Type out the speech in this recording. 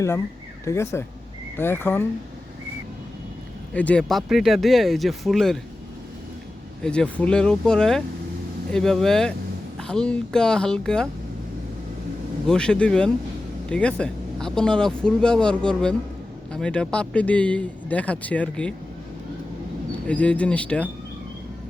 নিলাম, ঠিক আছে। তো এখন এই যে পাপড়িটা দিয়ে এই যে ফুলের উপরে এইভাবে হালকা হালকা ঘষে দিবেন, ঠিক আছে। আপনারা ফুল ব্যবহার করবেন, আমি এটা পাপড়ি দিয়েই দেখাচ্ছি আর কি। এই যে এই জিনিসটা।